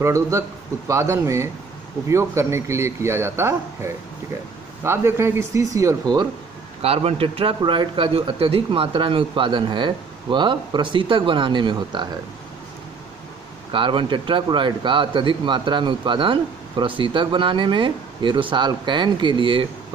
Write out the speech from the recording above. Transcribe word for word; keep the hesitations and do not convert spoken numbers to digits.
प्रणोदक उत्पादन में उपयोग करने के लिए किया जाता है। ठीक है, तो आप देख रहे हैं कि C C L four carbon tetrachloride का जो अत्यधिक मात्रा में उत्पादन है वह प्रशीतक बनाने में होता है। कार्बन टेट्राक्लोराइड का अत्यधिक मात्रा में उत्पादन प्रशीतक बनाने में, एरोसाल can के लिए।